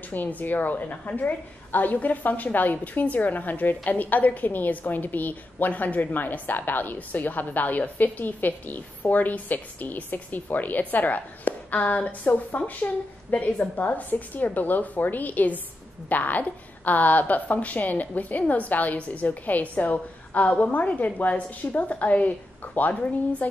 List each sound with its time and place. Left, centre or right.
0.1 s a woman's voice: left